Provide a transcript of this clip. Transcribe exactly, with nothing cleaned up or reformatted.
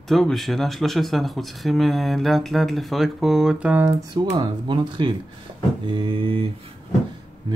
טוב, בשאלה שלוש עשרה אנחנו צריכים לאט לאט לפרק פה את הצורה, אז בואו נתחיל.